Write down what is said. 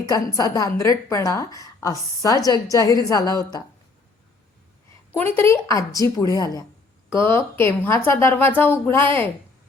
धांदरटपणा असा जगजाहीर झाला होता. कोणीतरी आजी पुढे आल्या. केव्हाचा दरवाजा उघडा आहे.